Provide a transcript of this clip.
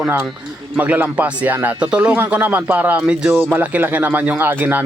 Ng maglalampas yan. Tutulungan ko naman para medyo malaki-laki naman yung agi namin.